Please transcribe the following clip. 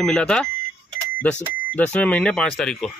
मिला था 10वें महीने 5 तारीख को।